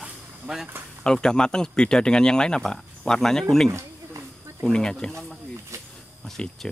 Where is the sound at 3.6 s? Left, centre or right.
Right.